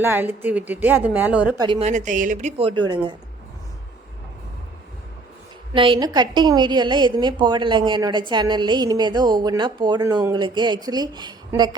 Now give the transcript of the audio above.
அழுத்தி விட்டுட்டு அது மேலே ஒரு படிமான தையல் இப்படி போட்டு விடுங்க. நான் இன்னும் கட்டிங் வீடியோலாம் எதுவுமே போடலைங்க என்னோடய சேனலில். இனிமேல் தான் ஒவ்வொன்றா போடணும் உங்களுக்கு. ஆக்சுவலி இந்த